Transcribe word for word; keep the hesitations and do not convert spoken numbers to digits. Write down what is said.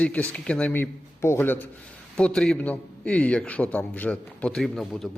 Стільки, скільки, на мій погляд, потрібно. І якщо там вже потрібно буде,